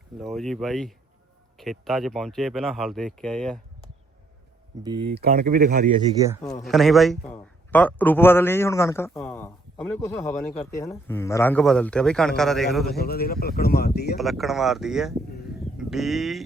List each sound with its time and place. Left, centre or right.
0.2 s a man's voice: centre
4.7 s speech: centre
5.1 s speech: right
6.4 s a man's voice: centre
13.0 s speech: left
14.2 s a man's voice: centre